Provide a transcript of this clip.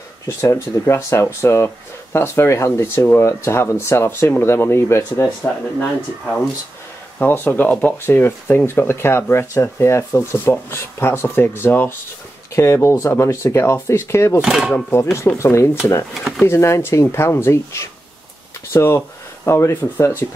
just to empty the grass out. So that's very handy to have and sell. I've seen one of them on eBay today, starting at £90. I've also got a box here of things, got the carburettor, the air filter box, parts off the exhaust, cables I managed to get off. These cables, for example, I've just looked on the internet, these are £19 each. So already from £30.